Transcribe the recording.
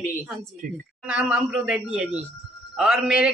हाँ जी। नाम अमरो देवी है जी। और मेरे।